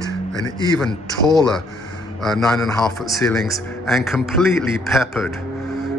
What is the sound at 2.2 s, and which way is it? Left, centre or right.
A man's voice, centre.